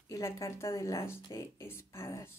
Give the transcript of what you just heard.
Y la carta del as de espadas.